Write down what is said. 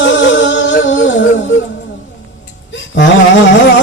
ಆ.